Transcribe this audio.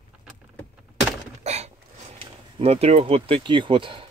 На трех вот таких вот.